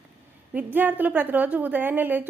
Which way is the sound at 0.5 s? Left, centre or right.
Right.